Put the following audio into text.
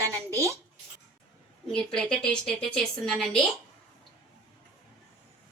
ఇప్పుడైతే టేస్ట్ అయితే చేస్తున్నానండి.